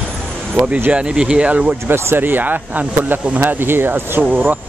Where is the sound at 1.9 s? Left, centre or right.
Right.